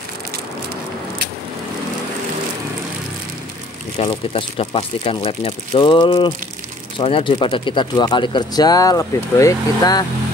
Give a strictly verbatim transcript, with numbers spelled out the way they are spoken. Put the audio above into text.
Ini kalau kita sudah pastikan klepnya betul, soalnya daripada kita dua kali kerja, lebih baik kita